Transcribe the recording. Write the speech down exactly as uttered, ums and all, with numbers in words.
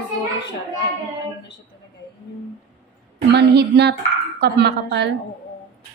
Siguro siya, dahil ano na siya talaga. Yun yung Manhid na kap makapal. Ano na siya, oo.